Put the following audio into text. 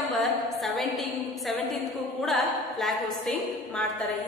17th ಕೂಡ flag hosting ಮಾಡ್ತಾರೆ.